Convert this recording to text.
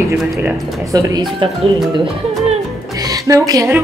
Vídeo, minha filha. É sobre isso e tá tudo lindo. Não quero.